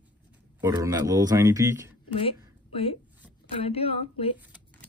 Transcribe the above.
What, from that little tiny peek? Wait, wait. I might be wrong. Wait.